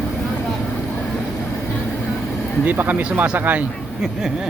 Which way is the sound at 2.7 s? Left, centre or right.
Right.